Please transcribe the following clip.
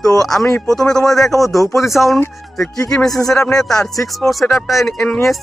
তো আমি প্রথমে তোমাদের দেখাবো দ্রৌপদী সাউন্ড যে কী কী মেশিন সেট নেয়, তার 6-4 সেট আপটা নিয়ে।